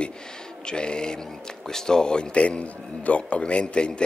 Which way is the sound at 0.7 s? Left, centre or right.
Left.